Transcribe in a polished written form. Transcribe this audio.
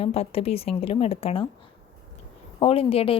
10 പീസെങ്കിലും എടുക്കണം. All India.